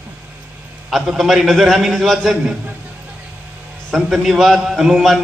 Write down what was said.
આ તો તમારી નજર સામેની જ વાત છે કે નહીં? સંતની વાત અનુમાન.